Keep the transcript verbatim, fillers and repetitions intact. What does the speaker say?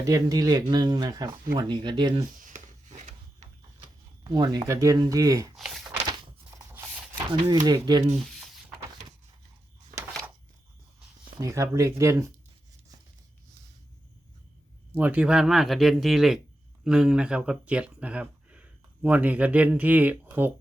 เด่นที่เลขหนึ่งนะครับงวดนี้ก็เด่น งวดนี้ก็เด่นที่ มันมีเลขเด่น นี่ครับเลขเด่น งวดที่ผ่านมาก็เด่นที่เลขหนึ่งนะครับกับเจ็ดนะครับ งวดนี้ก็เด่นที่หก